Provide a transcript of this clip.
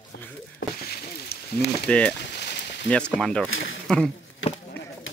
Nute mess commander.